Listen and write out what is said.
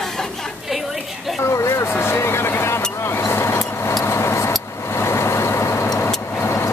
Over there, so she ain't gotta go down the rungs.